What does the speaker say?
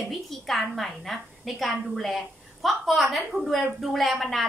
วิธีการใหม่นะในการดูแล เพราะก่อนนั้นคุณดูแลมานาน